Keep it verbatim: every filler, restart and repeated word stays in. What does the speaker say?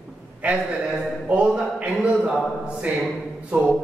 as well as all the angles are same. So